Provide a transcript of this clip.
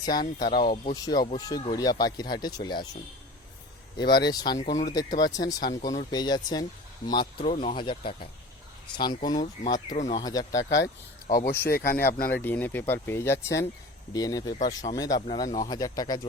চান তারা অবশ্যই অবশ্যই গড়িয়া পাখির হাটে চলে আসুন। এবারে শানকনুর দেখতে পাচ্ছেন, শানকনুর পেয়ে যাচ্ছেন মাত্র 9,000 টাকায়। শানকনুর মাত্র 9,000 টাকায়। অবশ্যই এখানে আপনারা ডিএনএ পেপার পেয়ে যাচ্ছেন। ডিএনএ পেপার সমেত আপনারা 9,000 টাকা।